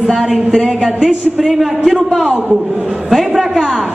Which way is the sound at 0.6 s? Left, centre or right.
Centre.